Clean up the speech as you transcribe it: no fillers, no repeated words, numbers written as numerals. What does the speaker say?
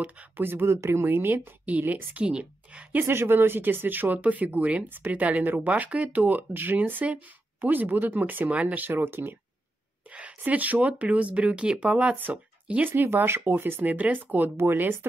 Пусть будут прямыми или скини. Если же вы носите свитшот по фигуре с приталенной рубашкой, то джинсы пусть будут максимально широкими. Свитшот плюс брюки палаццо. Если ваш офисный дресс-код более